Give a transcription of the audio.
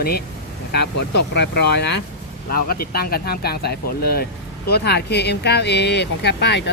นี้นะครับฝนตกปรอยๆนะ เราก็ติดตั้งกันท่ามกลางสายฝนเลย ตัวถาด KM9A ของแคปป้าอิตา